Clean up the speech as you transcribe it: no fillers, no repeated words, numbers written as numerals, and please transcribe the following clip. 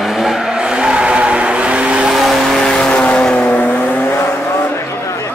(no speech)